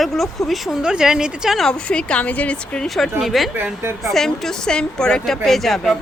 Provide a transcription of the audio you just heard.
এগুলো খুবই সুন্দর, যারা নিতে চান অবশ্যই কামিজের স্ক্রিনশট নেবেন, same to same প্রোডাক্টটা পেয়ে যাবেন।